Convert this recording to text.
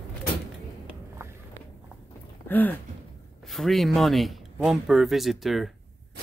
Free money, one per visitor.